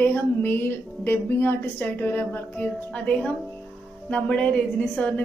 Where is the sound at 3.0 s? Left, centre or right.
Centre.